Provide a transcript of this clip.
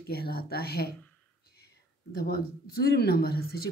कहलाता है। दपान ژوٗرِم نمبر ہسا چھِ۔